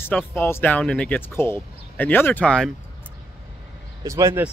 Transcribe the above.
Stuff falls down and it gets cold. And the other time is when this